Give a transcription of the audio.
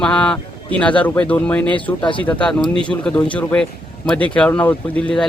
3000 रुपये 2 महिने सूट अशी तथा नोंदणी शुल्क 200 रुपये मध्ये खेळाडूंना उत्पन्न दिली जाईल.